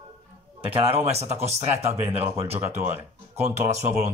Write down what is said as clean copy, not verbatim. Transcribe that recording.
Perché la Roma è stata costretta a venderlo quel giocatore, contro la sua volontà.